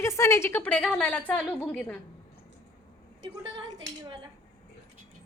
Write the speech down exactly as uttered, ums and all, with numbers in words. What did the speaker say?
सण्याचे कपडे घालायला चालू बुंगीनं. ती कुठं घालते ही मला?